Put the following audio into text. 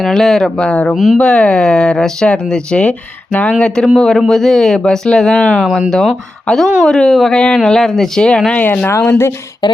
அதனால் ரொம்ப ரொம்ப ரஷ்ஷாக இருந்துச்சு. நாங்கள் திரும்ப வரும்போது பஸ்ஸில் தான் வந்தோம். அதுவும் ஒரு வகையாக நல்லா இருந்துச்சு. ஆனால் நான் வந்து.